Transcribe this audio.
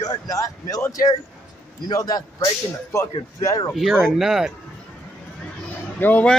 You're not military? You know that's breaking the fucking federal code. You're a nut. Go away.